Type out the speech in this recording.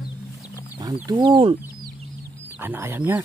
Mantul. Anak ayamnya.